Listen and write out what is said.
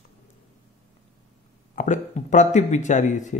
આપણે પ્રતીપ વિચારીએ છીએ.